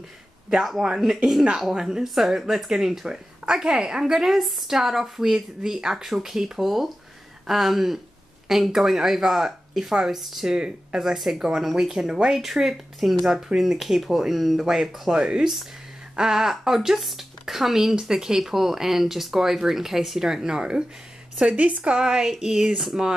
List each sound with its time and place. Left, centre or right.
0.5 s speech: centre
10.5 s speech: centre
15.1 s speech: centre
16.2 s speech: centre
21.5 s speech: right
21.9 s speech: centre